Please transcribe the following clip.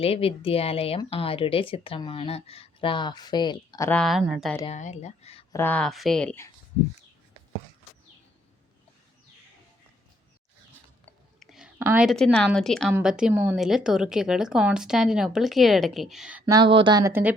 വിദ്യാലയം ആരുടെ ചിത്രമാണ്? റാഫേൽ. റാ ആണ് കേട്ടോ, രാ അല്ല, റാഫേൽ. 1453 തുർക്കികൾ കോൺസ്റ്റാന്റിനോപ്പിൾ കീഴടക്കി. നവോത്ഥാനത്തിന്റെ.